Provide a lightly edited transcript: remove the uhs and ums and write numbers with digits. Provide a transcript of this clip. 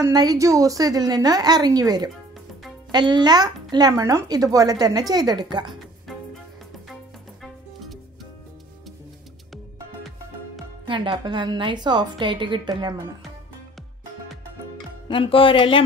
നന്നായി ജ്യൂസ് ഇതിൽ നിന്ന് ഇറങ്ങി വരും. എല്ലാ ലെമണും ഇതുപോലെ തന്നെ ചെയ്തെടുക്കുക. കണ്ടോ, അപ്പം നന്നായി സോഫ്റ്റ് ആയിട്ട് കിട്ടും ലെമൺ. നമുക്ക് ഓരോ ലെമൺ.